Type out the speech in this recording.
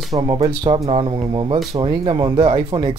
From mobile stop, நான் உங்கள் Mohammed. So இன்றைக்கி நம்ம வந்து ஐஃபோன்.